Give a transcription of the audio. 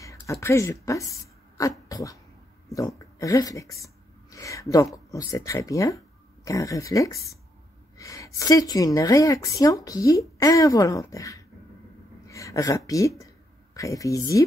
Après, je passe à 3. Donc, réflexe. Donc, on sait très bien qu'un réflexe, c'est une réaction qui est involontaire, rapide, prévisible.